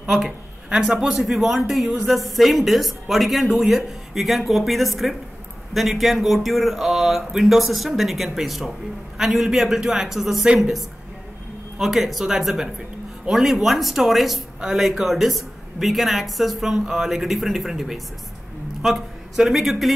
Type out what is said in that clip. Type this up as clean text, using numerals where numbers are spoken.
Okay, and suppose if you want to use the same disk, what you can do here, you can copy the script, then you can go to your Windows system, then you can paste over here, and you will be able to access the same disk. Okay, so that's the benefit. Only one storage disk we can access from like different, different devices. Okay, so let me quickly